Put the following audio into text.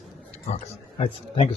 Okay sir, ಆಯ್ತು sir, thank you.